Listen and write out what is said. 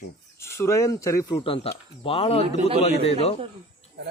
ಸುರಯನ್ cherry fruit ಅಂತ ಬಹಳ ಅದ್ಭುತವಾಗಿದೆ ಇದು.